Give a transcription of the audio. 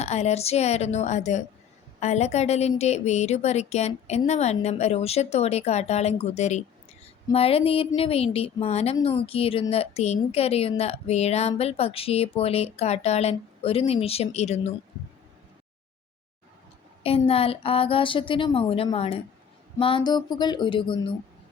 അലർച്ചയായിരുന്നു അത്. അലകടലിന്റെ വേരുപറിക്കാൻ എന്നവണ്ണം രോഷത്തോടെ കാട്ടാളൻ കുതറി. മഴനീരിനുവേണ്ടി മാനം നോക്കിയിരുന്ന് തേങ്ങിക്കരയുന്ന വേഴാമ്പൽ പക്ഷിയെപ്പോലെ കാട്ടാളൻ ഒരു നിമിഷം ഇരുന്നു. എന്നാൽ ആകാശത്തിനു മൗനമാണ്. മാന്തോപ്പുകൾ ഉരുകുന്നു.